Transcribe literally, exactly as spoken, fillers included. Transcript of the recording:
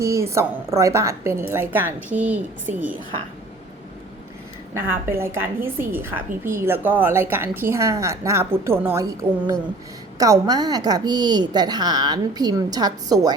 ที่ สองร้อย บาทเป็นรายการที่ สี่ ค่ะ นะคะเป็นรายการที่ สี่ ค่ะพี่ๆแล้วก็รายการที่ ห้า นะคะพุทโธน้อยอีกองค์หนึ่งเก่ามากค่ะพี่แต่ฐานพิมพ์ชัดสวย